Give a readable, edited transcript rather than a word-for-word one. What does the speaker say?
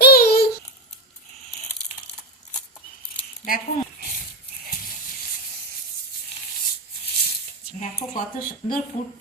দেখো দেখো কত সুন্দর পুরটা।